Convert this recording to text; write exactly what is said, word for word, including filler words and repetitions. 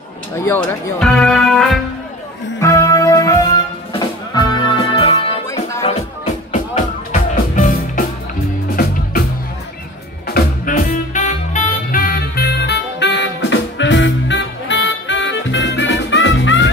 Rồi vô đó, vô.